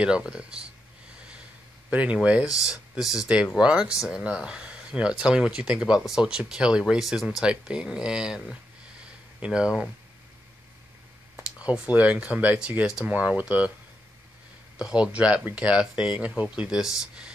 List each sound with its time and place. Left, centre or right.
0.0 s speech: centre
1.9 s speech: centre
11.7 s speech: centre
14.8 s speech: centre